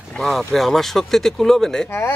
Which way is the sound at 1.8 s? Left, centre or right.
Left.